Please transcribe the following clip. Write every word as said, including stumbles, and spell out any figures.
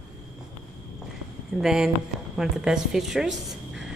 And then one of the best features.